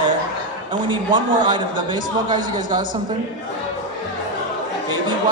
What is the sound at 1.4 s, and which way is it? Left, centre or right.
A man's voice, centre.